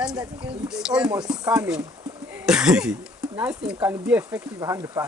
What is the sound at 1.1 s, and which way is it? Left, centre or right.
Speech, centre.